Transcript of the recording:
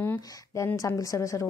dan sambil seru-seru.